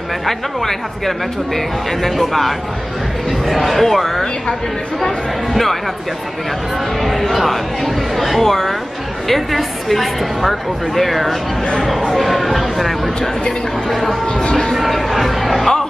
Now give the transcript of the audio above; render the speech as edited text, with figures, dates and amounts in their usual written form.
Number one, I'd have to get a metro thing and then go back. Or do you have your Metropass? No, I'd have to get something at this time. Or if there's space to park over there, then I would just. Oh.